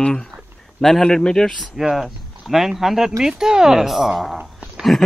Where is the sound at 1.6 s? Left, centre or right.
Centre.